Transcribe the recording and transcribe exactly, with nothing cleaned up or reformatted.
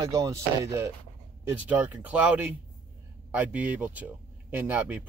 To go and say that it's dark and cloudy, I'd be able to and not be.